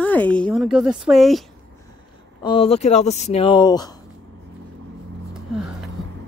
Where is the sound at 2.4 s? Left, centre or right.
Left.